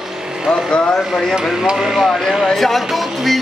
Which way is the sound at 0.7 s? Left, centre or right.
Left.